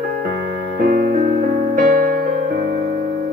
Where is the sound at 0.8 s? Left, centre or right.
Right.